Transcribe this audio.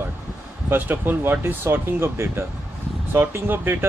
First of all, what is sorting of data? Sorting of data.